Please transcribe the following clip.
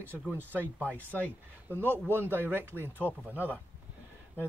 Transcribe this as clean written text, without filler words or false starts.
Are going side by side. They're not one directly on top of another. Now